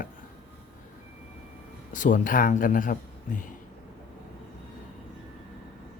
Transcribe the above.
สวนทางกันนะครับนี่